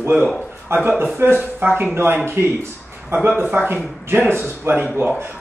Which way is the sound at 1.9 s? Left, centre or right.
Right.